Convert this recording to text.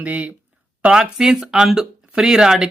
Toxins and free.